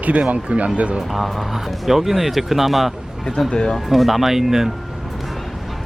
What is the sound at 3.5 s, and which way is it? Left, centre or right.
Speech, centre.